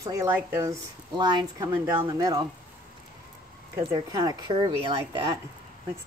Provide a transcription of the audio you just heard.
I like those lines coming down the middle because they're kind of curvy like that. Looks